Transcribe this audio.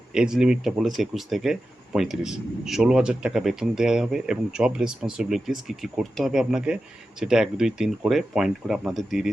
Age লিমিটটা বলেছে 21 থেকে 35। 16,000 টাকা বেতন দেওয়া হবে এবং জব রেসপন্সিবিলিটিস কী কী করতে হবে আপনাকে, সেটা 1, 2, 3 করে পয়েন্ট করে আপনাদের দিয়ে।